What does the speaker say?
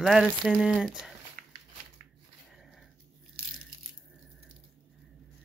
Lettuce in it.